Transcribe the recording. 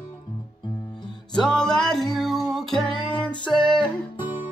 It's all that you can say.